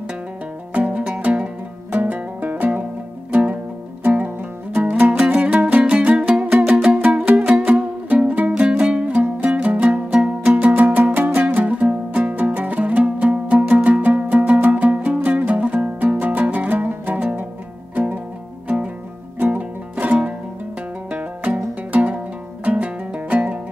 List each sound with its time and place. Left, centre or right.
0.7 s music: right
1.9 s music: right
5.1 s music: right
19.4 s music: right